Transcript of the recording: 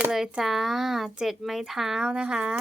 เลยจ้า7ไม้เท้านะคะ